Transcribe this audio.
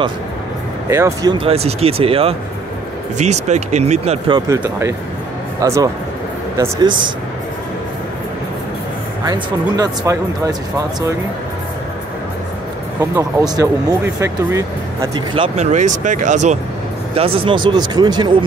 R34 GTR V-Spec in Midnight Purple 3. Also, das ist eins von 132 Fahrzeugen. Kommt noch aus der Omori Factory, hat die Clubman Raceback. Also, das ist noch so das Krönchen oben.